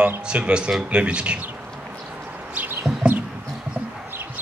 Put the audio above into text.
Sylwester Lewicki.